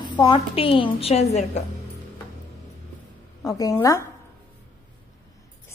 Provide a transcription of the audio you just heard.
40 inches இருக்கு. ஓகேங்களா?